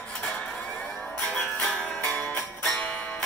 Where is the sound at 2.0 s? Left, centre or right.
Left.